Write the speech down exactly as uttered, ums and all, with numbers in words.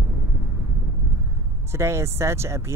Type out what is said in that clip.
Today is such a beautiful